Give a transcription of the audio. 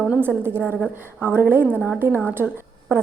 கவனம் செலுத்துகிறார்கள். அவர்களே இந்த நாட்டின் ஆற்றல்.